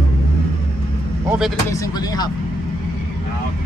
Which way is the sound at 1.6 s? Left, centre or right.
Centre.